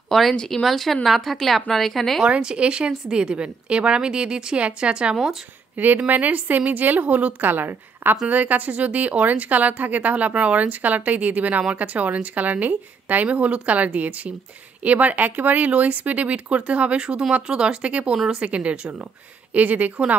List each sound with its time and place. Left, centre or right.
0.1 s a woman's voice: centre
2.2 s a woman's voice: right
5.1 s speech: centre
6.0 s a woman's voice: right
18.1 s speech: centre
18.4 s a woman's voice: right